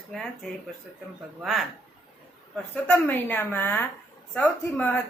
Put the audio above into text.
કૃષ્ણ, જય પુરુષોત્તમ ભગવાન. પુરુષોત્તમ મહિનામાં સૌથી મહત્વ.